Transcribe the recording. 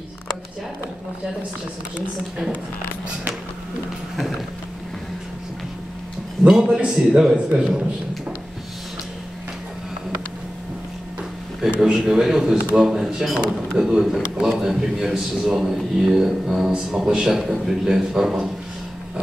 Как в театр, но в театр сейчас в джинсах ходят. Ну вот, Алексей, давай, скажи лучше. Как я уже говорил, то есть главная тема в этом году — это главная премьера сезона, и сама площадка определяет формат.